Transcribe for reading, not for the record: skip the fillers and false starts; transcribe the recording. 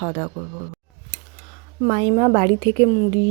খাওয়া দাওয়া করবো। মাইমা বাড়ি থেকে মুড়ি।